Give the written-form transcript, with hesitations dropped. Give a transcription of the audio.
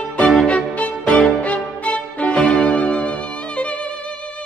(no speech)